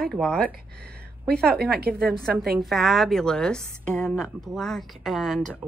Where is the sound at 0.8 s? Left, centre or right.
Right.